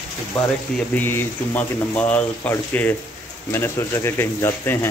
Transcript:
तो बारिश थी अभी, जुम्मा की नमाज़ पढ़ के मैंने सोचा कि कहीं जाते हैं।